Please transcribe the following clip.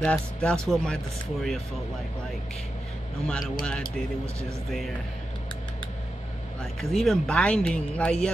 That's what my dysphoria felt like. Like, no matter what I did, it was just there. Like, cause even binding, like, yeah,